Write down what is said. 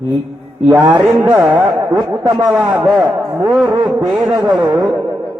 ಯಾರಿಂದ ಉತ್ತಮವಾದ ಮೂರು ಭೇದಗಳು.